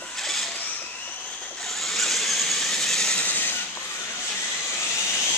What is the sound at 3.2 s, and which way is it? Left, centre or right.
Vehicle, left.